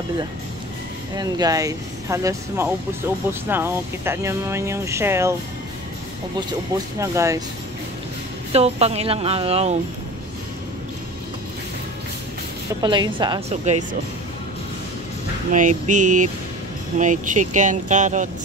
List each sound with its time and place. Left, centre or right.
1.1 s speech: centre
7.0 s speech: centre
8.5 s speech: right
12.8 s speech: centre
15.5 s speech: right